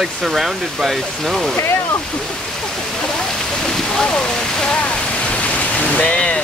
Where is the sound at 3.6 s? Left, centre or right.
Centre.